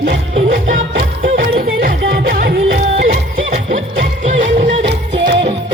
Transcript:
నట్టింట పొత్తు పడితే నగాదారిలో లచ్చే ముచ్చట్లు ఎన్నో తెచ్చే.